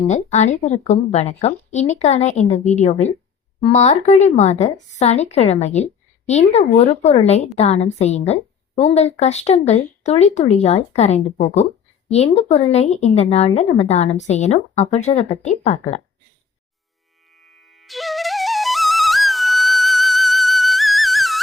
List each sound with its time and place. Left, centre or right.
0.1 s speech: left
17.3 s flute: centre